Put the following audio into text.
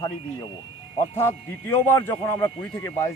সারিয়ে দিয়ে যাবো। অর্থাৎ দ্বিতীয়বার যখন আমরা 20 থেকে 22।